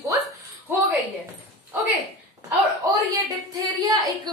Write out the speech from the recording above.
हो गई है। ओके, और ये डिप्थीरिया एक